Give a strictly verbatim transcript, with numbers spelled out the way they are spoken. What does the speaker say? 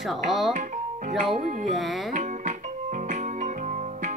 手揉圆。